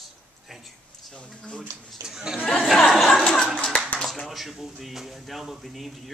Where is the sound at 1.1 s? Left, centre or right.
Left.